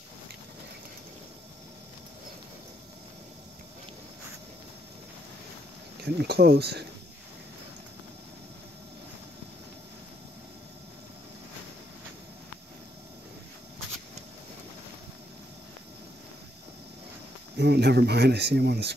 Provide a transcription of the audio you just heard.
Getting close. Oh, never mind. I see him on the screen.